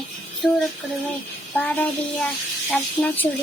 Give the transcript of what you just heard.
சூரக்குடுமி, Bharathiyar, ரத்னச்சுடி.